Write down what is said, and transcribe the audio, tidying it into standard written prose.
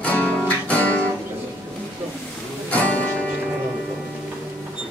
(no speech)